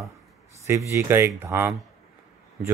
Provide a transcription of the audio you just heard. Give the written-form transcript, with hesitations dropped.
शिव जी का एक धाम। जो।